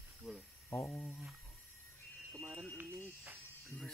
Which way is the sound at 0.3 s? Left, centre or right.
Centre.